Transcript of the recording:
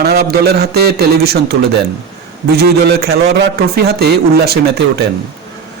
Runner up দলের হাতে television তুলে দেন। বিজয়ী দলের খেলোয়াড়রা ট্রফি হাতে উল্লাসে মেতে ওঠেন।